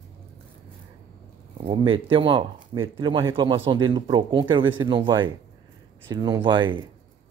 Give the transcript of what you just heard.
Eu vou meter uma reclamação dele no Procon, quero ver se ele não vai.